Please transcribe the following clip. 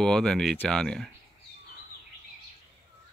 အောသံတွေကြားနေ။